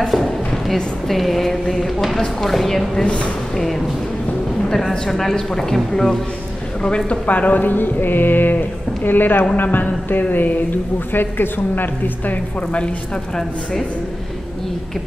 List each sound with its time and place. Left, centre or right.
0.1 s a sound: centre
1.0 s speech: centre
4.6 s speech: centre
7.2 s a woman's voice: left